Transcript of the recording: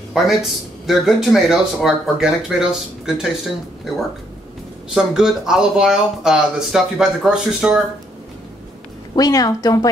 I mean, they're good tomatoes, or organic tomatoes, good tasting, they work. Some good olive oil, the stuff you buy at the grocery store. We know, don't buy.